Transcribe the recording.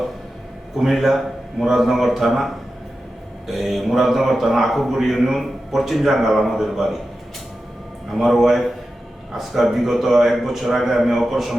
কুমিল্লা মুরাদনগর থানা, এই মুরাদনগর থানা আকুপুর ইউনিয়ন, পশ্চিম জাঙ্গাল আমাদের বাড়ি। আমার ওয়াইফ আজকাল বিগত এক বছর আগে আমি অপারেশন।